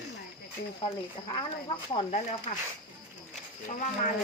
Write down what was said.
อินฟราเรดนะคะลุงพักผ่อนได้แล้วค่ะ เพราะว่ามา